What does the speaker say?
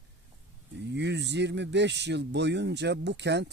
125 yıl boyunca bu kent